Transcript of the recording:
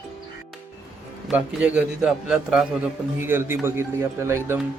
बाकीच्या गर्दीचा आपल्याला त्रास होतो, पण ही गर्दी बघितली की आपल्याला एकदम.